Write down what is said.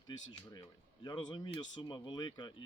Тисяч гривень. Я розумію, сума велика і.